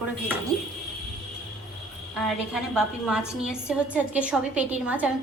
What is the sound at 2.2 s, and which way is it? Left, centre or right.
A woman's voice, centre.